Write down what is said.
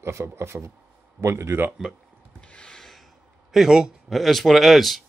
If I want to do that. But hey ho, it is what it is.